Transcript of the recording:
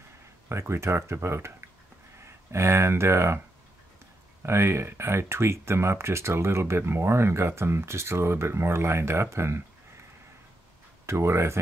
like we talked about. And I tweaked them up just a little bit more and got them just a little bit more lined up and to what I think.